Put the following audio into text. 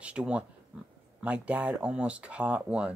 One. My dad almost caught one.